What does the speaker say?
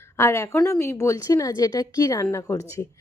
আর এখন আমি বলছি না যে এটা কী রান্না করছি।